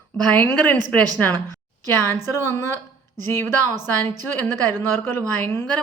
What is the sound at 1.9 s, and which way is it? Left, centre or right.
Speech, left.